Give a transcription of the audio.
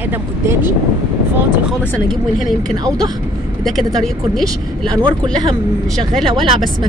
آدم قدامي فاضي خالص، أنا أجيبه من هنا يمكن أوضح. ده كده طريق الكورنيش، الأنوار كلها شغالة ولع، بس ما.